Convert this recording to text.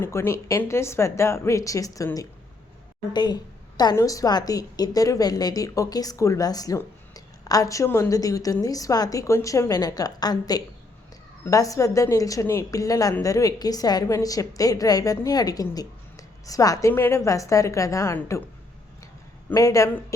అనుకుని ఎంట్రన్స్ వద్ద వెయిట్ చేస్తుంది. అంటే తను స్వాతి ఇద్దరు వెళ్ళేది ఒకే స్కూల్ బస్సులో. అర్చు ముందు దిగుతుంది, స్వాతి కొంచెం వెనక, అంతే. బస్ వద్ద నిల్చుని పిల్లలందరూ ఎక్కేశారు అని చెప్తే డ్రైవర్ని అడిగింది, స్వాతి మేడం వస్తారు కదా అంటూ. మేడం.